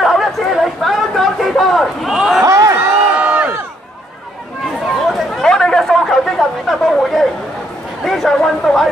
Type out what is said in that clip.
後一次嚟香港電台。我哋嘅訴求一日唔得到回應，呢場運動係。